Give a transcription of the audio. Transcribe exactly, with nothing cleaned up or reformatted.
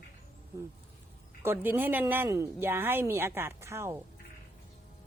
กดดินให้แน่นๆ อย่าให้มีอากาศเข้า